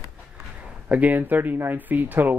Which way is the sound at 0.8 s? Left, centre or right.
Right.